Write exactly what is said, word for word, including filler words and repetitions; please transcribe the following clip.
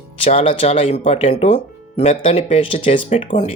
చాలా చాలా ఇంపార్టెంట్. మెత్తని పేస్ట్ చేసి పెట్టుకోండి.